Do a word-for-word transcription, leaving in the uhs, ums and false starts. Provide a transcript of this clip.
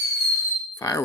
Fireworks.